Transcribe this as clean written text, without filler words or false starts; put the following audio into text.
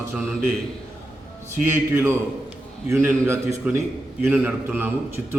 సంవత్సరం నుండి సిఐటియులో యూనియన్గా తీసుకొని యూనియన్ నడుపుతున్నాము. చిత్తూరు.